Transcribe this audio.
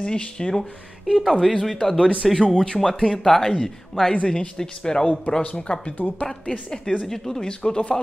Desistiram e talvez o Itadori seja o último a tentar aí, mas a gente tem que esperar o próximo capítulo para ter certeza de tudo isso que eu tô falando.